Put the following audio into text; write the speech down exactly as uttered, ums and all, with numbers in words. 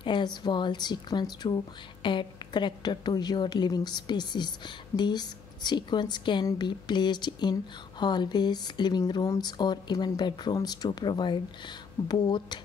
as wall sequins to add character to your living spaces. These sequins can be placed in hallways, living rooms, or even bedrooms to provide both.